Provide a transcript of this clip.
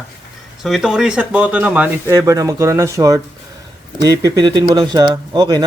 So itong reset button naman, if ever na magkaroon ng short, ipipindutin mo lang siya, okay na.